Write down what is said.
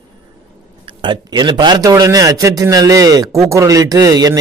என்னை பார்த்த உடனே அச்சத்தினாலே கூக்குரலிட்டு என்னை